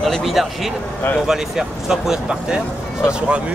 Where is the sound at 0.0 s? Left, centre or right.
Centre.